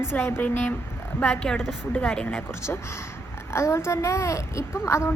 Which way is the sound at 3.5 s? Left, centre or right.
Left.